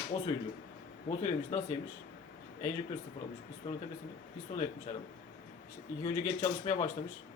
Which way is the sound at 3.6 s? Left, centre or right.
Left.